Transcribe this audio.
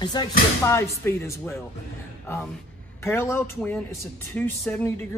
It's actually a 5-speed as well. Parallel twin, it's a 270 degree.